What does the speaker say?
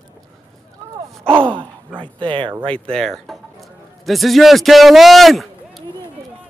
Oh, right there, right there. This is yours, Caroline!